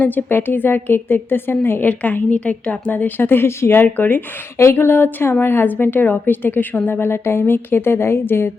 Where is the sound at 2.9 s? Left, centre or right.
Left.